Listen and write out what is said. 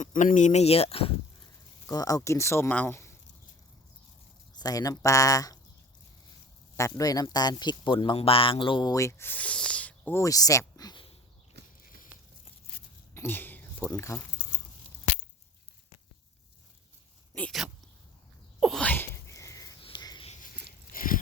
มันมีไม่เยอะ ก็เอากินส้มเอา ใส่น้ำปลา ตัดด้วยน้ำตาลพริกป่นบางๆโรย โอ้ยแซ่บ นี่ผลเขา นี่ครับ โอ้ย